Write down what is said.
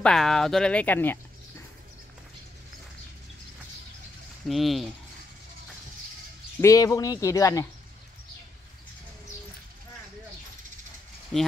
เปล่าตัวเล็กๆกันเนี่ย นี่ บีพวกนี้กี่เดือนเนี่ย 5 เดือน นี่